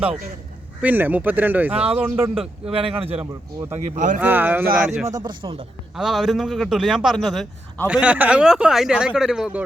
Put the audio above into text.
പിന്നെ 32 വയസ്സ്. അതുണ്ട്, വേണേ കാണിച്ചു തരാം. തങ്കിപ്പിള്ള. ആ, ഒന്ന് കാണിച്ചു. മതം പ്രശ്നമുണ്ടോ? അതാ അവര് നമുക്ക് കിട്ടൂല. ഞാൻ പറഞ്ഞത് അവര് ഓ, അതിന്റെ ഇടയിൽ കൂടെ ഒരു.